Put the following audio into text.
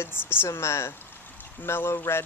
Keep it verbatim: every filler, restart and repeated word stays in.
Some uh, mellow red.